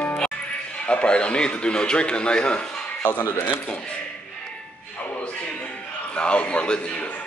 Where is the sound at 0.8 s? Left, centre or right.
Left.